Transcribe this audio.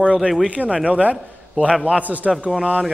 Memorial Day weekend. I know that. We'll have lots of stuff going on.